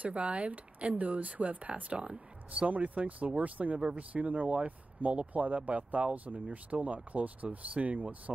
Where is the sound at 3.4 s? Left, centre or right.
Right.